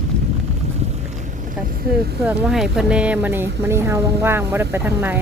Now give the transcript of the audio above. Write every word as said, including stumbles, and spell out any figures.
แล้วก็ซื้อเครื่องมาให้เพิ่นแน่มานี่มานี่เฮาว่างๆบ่ได้ไปทางไหน.